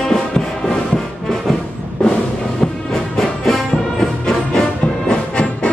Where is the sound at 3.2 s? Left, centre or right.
Centre.